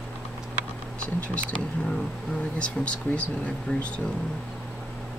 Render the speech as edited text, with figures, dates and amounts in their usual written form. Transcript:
It's interesting how, oh, I guess from squeezing it I bruised it a little.